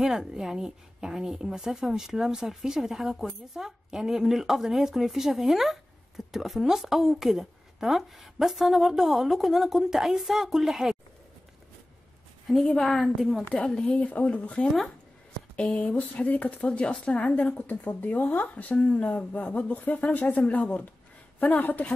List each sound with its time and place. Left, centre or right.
0.0 s a woman's voice: centre
12.8 s a woman's voice: centre
13.5 s speech: centre
13.9 s a woman's voice: left